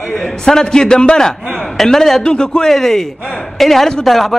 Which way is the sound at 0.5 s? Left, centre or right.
Centre.